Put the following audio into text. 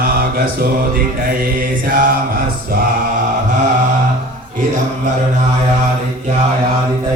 నాగసోదితయే శ్యామ స్వాహ. ఇదం వరుణాయాదిత్యాయాదితయే.